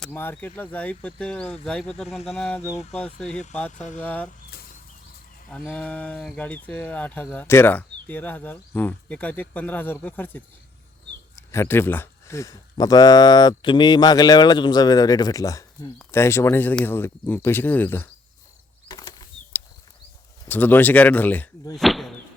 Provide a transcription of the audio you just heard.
मार्केटला जाईपत्र म्हणताना जवळपास हे 5,000 आणि गाडीचे 8,000. 13. 13,000. एका एक 15,000 रुपये खर्च येते. ह्या ट्रिपला. ट्रिप. मग आता तुम्ही मागल्या वेळेला जो तुमचा रेट भेटला, त्या हिशोबाने ह्याच्यात घेतला, पैसे किती देतं? समजा 200 कॅरेट धरले. 200 कॅरेट.